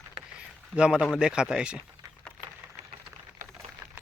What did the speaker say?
જો આમાં તમને દેખાતા હશે.